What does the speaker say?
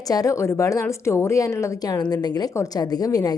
അച്ചാർ ഒരുപാട് നാൾ സ്റ്റോർ ചെയ്യാനുള്ളതൊക്കെ ആണെന്നുണ്ടെങ്കിൽ കുറച്ചധികം വിനാഗിരി.